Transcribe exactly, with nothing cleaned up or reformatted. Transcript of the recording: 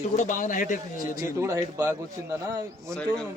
కూడా బాగా హైట్. చెట్టు కూడా హైట్ బాగా వచ్చిందన్న కొంచెం.